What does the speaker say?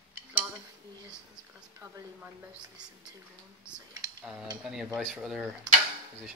A lot of musicians, but that's probably my most listened to one, so yeah. And any advice for other musicians?